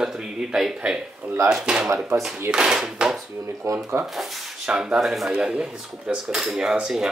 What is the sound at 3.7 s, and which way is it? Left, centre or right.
Speech, right.